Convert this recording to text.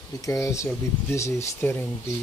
because you'll be busy stirring the